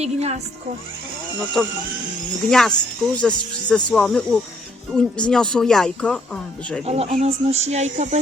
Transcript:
I gniazdko. No to w gniazdku ze słomy zniosą jajko. O, grzebie. Ale ona znosi jajka bez.